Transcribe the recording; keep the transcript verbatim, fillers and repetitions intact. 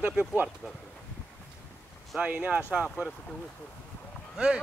Dă pe poartă dacă. Da, e nea așa, fără să te uiți. Fără.